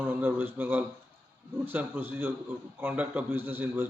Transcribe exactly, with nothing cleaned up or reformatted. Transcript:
Under West Bengal Rules and Procedure Conduct of Business in West.